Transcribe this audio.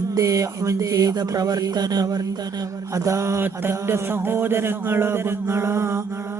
എന്തേ അവൻ ചെയ്ത പ്രവർത്തനം? അതാ തന്റെ സഹോദരങ്ങളാകുന്ന.